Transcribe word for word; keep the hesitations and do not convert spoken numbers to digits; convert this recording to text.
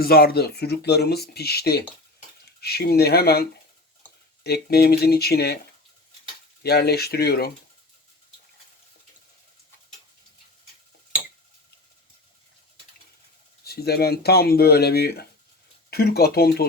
Kızardı. Sucuklarımız pişti. Şimdi hemen ekmeğimizin içine yerleştiriyorum. Size ben tam böyle bir Türk atom tostu.